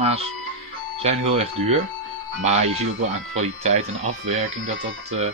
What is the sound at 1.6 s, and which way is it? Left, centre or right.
Speech, centre.